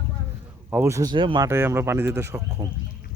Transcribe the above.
অবশেষে মাঠে আমরা পানি দিতে সক্ষম।